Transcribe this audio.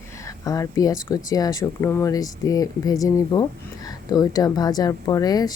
আর পেঁয়াজ কুচি আর শুকনো মরিচ দিয়ে ভেজে নিব। তো ওইটা ভাজার পরে।